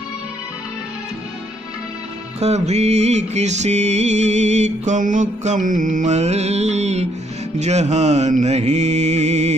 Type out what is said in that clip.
कभी किसी को मुकम्मल जहां नहीं।